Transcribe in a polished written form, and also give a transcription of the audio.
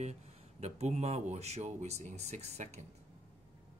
The bookmark will show within 6 seconds.